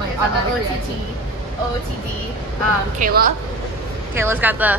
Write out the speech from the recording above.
OOTD. Kayla. Kayla's got the.